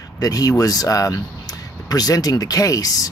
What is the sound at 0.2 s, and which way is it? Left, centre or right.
Speech, left.